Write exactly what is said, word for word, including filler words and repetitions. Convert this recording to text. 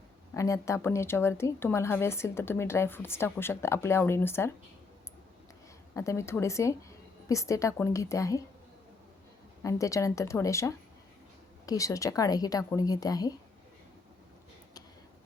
आणि आता आपण याच्यावरती तुम्हाला हवे असतील तर तुम्ही ड्रायफ्रूट्स टाकू शकता आपल्या आवडीनुसार. आता मी थोडेसे पिस्ते टाकून घेते आहे आणि त्याच्यानंतर थोड्याशा केशरच्या काड्याही टाकून घेते आहे.